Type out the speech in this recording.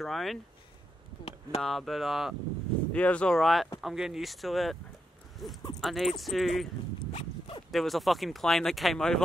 Drone. Nah, but yeah, it was alright. I'm getting used to it. I need to. There was a fucking plane that came over.